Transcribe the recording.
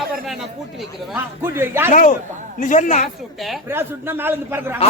நான் கூட்டி வைக்கிறவன். கூட்டி வை. யார்? நோ, நீ சொன்ன. சுட்ட. பிராசுட்னா மேல இருந்து பறக்குறாங்க.